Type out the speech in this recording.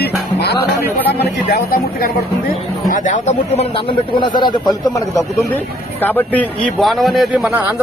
మాతలోని కూడా మనకి దేవతామూర్తి కనబడుతుంది. ఆ దేవతామూర్తి మనం దండం పెట్టుకున్నా సరే అది ఫలితం మనకు దక్కుతుంది. కాబట్టి ఈ బోనం అనేది మన ఆంధ్ర.